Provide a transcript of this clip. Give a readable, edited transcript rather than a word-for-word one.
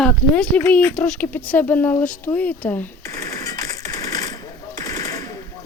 Так, ну, якщо ви її трошки під себе налаштуєте.